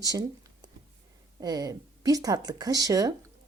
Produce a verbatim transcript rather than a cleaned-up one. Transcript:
İçin bir tatlı kaşığı.